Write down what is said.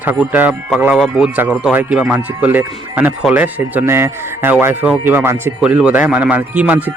ঠাকুরটা পাগলা বাবা বহুত জাগ্রত হয়, কিবা মানসিক করলে মানে ফলে, সেই জন্যে ওয়াইফও কিবা মানসিক করিল বোধ হয়, মানে কি মানসিক।